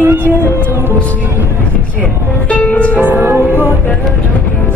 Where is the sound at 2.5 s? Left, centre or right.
Left.